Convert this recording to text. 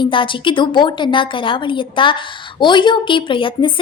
ಜಿಗಿದು ಬೋಟನ್ನ ಕರಾವಳಿಯತ್ತ ಒಯ್ಯೋಕೆ ಪ್ರಯತ್ನಿಸಿ.